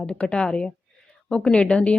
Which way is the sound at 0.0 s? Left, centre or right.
Centre.